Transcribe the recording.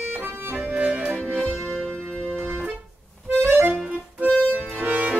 (no speech)